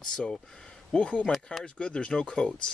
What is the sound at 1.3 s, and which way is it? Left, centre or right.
Speech, centre.